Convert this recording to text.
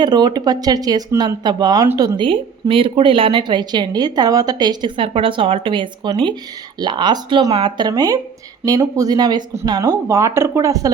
రోటి పచ్చడి చేసుకున్నంత బాగుంటుంది. మీరు కూడా ఇలానే ట్రై చేయండి. తర్వాత టేస్ట్కి సరిపడా సాల్ట్ వేసుకొని లాస్ట్లో మాత్రమే నేను పుదీనా వేసుకుంటున్నాను. వాటర్ కూడా అసలు.